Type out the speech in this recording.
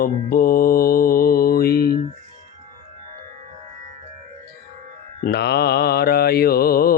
90। Narayan.